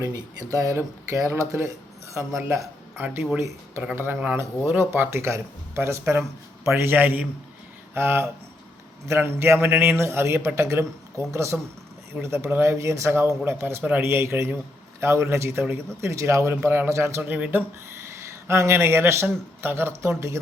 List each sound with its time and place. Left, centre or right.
0.0 s a man's voice: right
17.2 s a man's voice: right
18.4 s speech: right